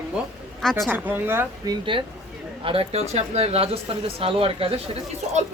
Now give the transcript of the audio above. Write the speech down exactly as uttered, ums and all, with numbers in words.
আচ্ছা। গঙ্গা প্রিন্টের, আর একটা হচ্ছে আপনার রাজস্থানি যে সালোয়ার কাজে, সেটা কিছু অল্প।